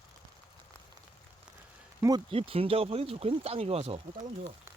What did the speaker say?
뭐, 이 분작업하기 좋겠네, 땅이 좋아서. 땅은 좋아.